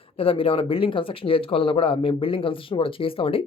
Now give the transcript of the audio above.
లేదా మీరు ఏమైనా బిల్డింగ్ కన్స్ట్రక్షన్ చేయించుకోవాలన్నా కూడా మేము బిల్డింగ్ కన్స్ట్రక్షన్ కూడా చేస్తామండి.